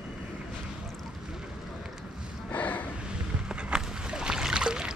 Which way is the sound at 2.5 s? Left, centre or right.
Left.